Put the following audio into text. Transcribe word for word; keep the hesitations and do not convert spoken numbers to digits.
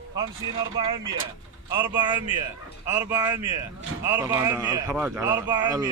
خمسين أربعمية أربعمية أربعمية أربعمية. الحراج على. أربعمية.